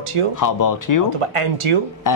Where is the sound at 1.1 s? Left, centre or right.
Right.